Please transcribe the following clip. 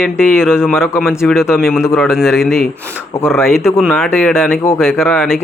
ఏంటి, ఈరోజు మరొక మంచి వీడియోతో మీ ముందుకు రావడం జరిగింది. ఒక రైతుకు నాటు వేయడానికి ఒక ఎకరానికి